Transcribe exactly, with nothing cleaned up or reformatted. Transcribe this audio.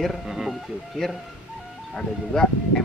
Embung Ciukir, ada juga.